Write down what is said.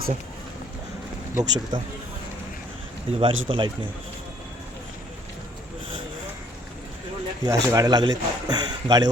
बघू शकता, त्याच्या बाहेर सुद्धा लाईट नाही. हे अशा गाड्या लागलेत गाड्या.